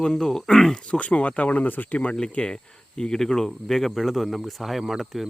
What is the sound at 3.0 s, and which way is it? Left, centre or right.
Speech, centre.